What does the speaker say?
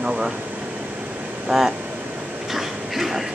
Over that. Okay.